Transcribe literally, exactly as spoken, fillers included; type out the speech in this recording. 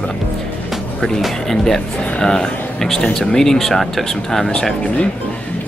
A pretty in-depth, uh, extensive meeting, so I took some time this afternoon.